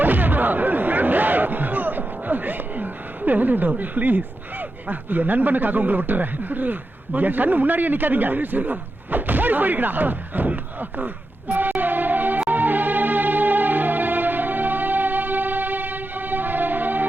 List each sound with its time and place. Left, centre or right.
0.0 s speech: right
12.5 s music: right